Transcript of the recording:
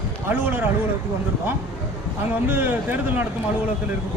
அலுவலர் அலுவலகத்துக்கு வந்திருக்கோம். அங்கே வந்து தேர்தல் நடத்தும் அலுவலகத்தில் இருக்கக்கூடிய.